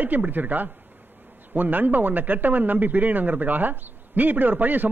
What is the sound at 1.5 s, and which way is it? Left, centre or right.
Speech, right.